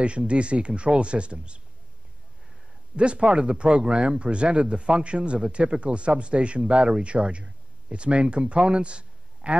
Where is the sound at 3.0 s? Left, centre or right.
Right.